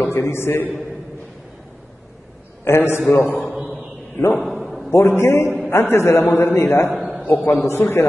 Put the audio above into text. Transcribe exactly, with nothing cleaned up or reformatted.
Lo que dice Ernst Bloch. No. ¿Por qué antes de la modernidad o cuando surge la